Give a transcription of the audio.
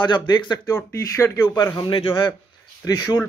आज आप देख सकते हो टी शर्ट के ऊपर हमने जो है त्रिशूल।